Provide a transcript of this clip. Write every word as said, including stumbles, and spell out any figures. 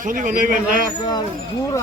শনি বানাইবেন না। গুড়।